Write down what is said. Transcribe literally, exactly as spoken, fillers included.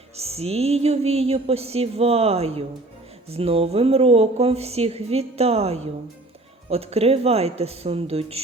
Сію, вію, посіваю, з Новим роком всіх вітаю. Откривайте сундучок.